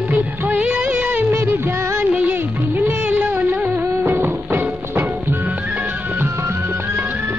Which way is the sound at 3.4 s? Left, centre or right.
Right.